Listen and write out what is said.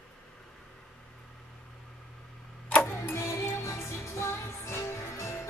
Maybe once or twice.